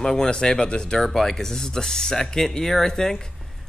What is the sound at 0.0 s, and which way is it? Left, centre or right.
Speech, centre.